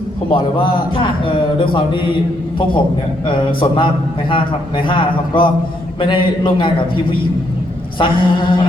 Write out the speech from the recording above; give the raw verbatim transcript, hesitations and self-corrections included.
ผมบอกเลยว่า ค่ะ เอ่อด้วยความที่พวกผมเนี่ยเอ่อส่วนมากในห้าครับในห้านะครับก็ไม่ได้ร่วมงานกับพี่ผู้หญิงสัก อ่า